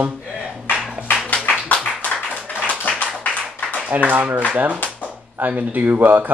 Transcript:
And in honor of them, I'm going to do a